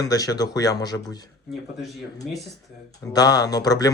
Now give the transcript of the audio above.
Ще до хуя може бути. Не, подожди, в месяц ты? Да, но проблема.